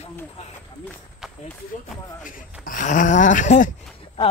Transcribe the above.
Ah.